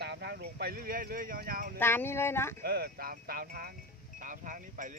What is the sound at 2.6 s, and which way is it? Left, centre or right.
Speech, right.